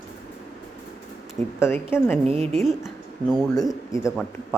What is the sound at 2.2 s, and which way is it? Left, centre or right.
Speech, right.